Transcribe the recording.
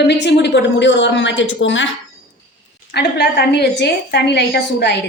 Mixie மூடி போட்டு மூடி ஒரு ஓரமாக மாற்றி வச்சுக்கோங்க. அடுப்பில் தண்ணி வச்சு தண்ணி லைட்டாக சூடாயிடுச்சு.